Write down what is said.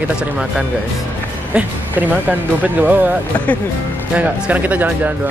Kita cari makan guys. Cari makan, dompet nggak bawa. Ya nggak, sekarang kita jalan-jalan doang.